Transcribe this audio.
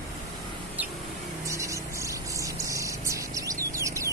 (no speech)